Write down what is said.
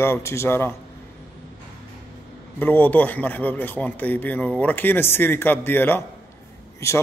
والتجارة بالوضوح. مرحبا بالاخوان الطيبين، وراه كاينه ال série 4 ديالها ان شاء.